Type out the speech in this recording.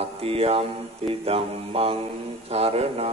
තතියම්පි ධම්මං සරණං.